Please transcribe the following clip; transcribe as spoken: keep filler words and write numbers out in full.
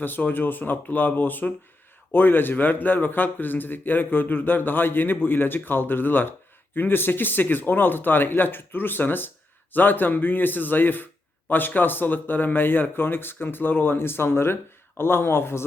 Fesih Hoca olsun, Abdullah abi olsun o ilacı verdiler ve kalp krizini tetikleyerek öldürdüler. Daha yeni bu ilacı kaldırdılar. Günde sekiz sekiz on altı tane ilaç yutturursanız zaten bünyesi zayıf, başka hastalıklara meyyal, kronik sıkıntıları olan insanların Allah muhafaza.